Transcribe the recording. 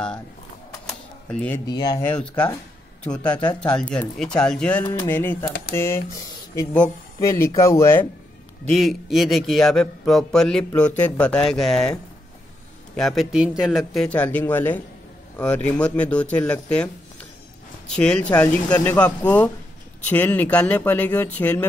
और ये दिया है उसका छोटा सा चार्जर। ये चार्जर मेरे हिसाब से इस बॉक्स पे लिखा हुआ है जी, ये देखिए यहाँ पे प्रॉपरली प्रोसेस बताया गया है। यहाँ पे 3 सेल लगते हैं चार्जिंग वाले और रिमोट में 2 सेल लगते हैं। सेल चार्जिंग करने को आपको सेल निकालने पड़ेगी और सेल में।